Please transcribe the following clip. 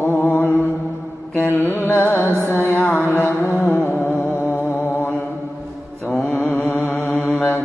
كلا سيعلمون. ثم.